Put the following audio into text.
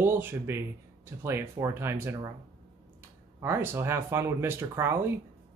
Goal should be to play it 4 times in a row. All right, so have fun with Mr. Crowley.